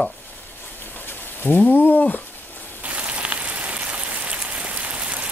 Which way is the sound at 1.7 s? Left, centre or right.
Left.